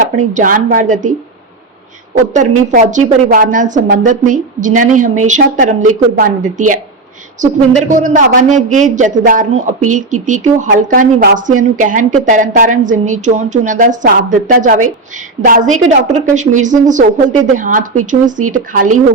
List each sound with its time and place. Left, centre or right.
0.0 s speech: right
2.6 s speech: right